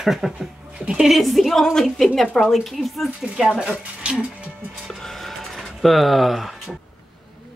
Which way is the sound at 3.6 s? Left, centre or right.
Right.